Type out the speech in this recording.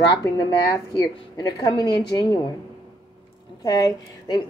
Dropping the mask here, and they're coming in genuine. Okay,